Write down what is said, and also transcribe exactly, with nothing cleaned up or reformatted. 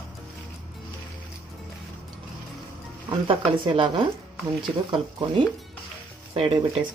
అంతా కలిసేలాగా మంచిగా కలుపుకొని సైడ్ పెట్టేసుకో.